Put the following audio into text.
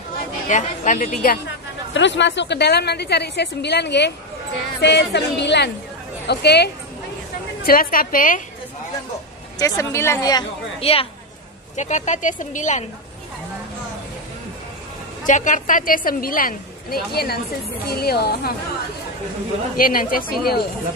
Ya, lantai 3. Terus masuk ke dalam nanti cari C9 nggih. C9. Oke. Jelas kabeh? C9 ya. Iya. Jakarta C9. Jakarta C9. Ini 越南是 C6 哈。越南 C6。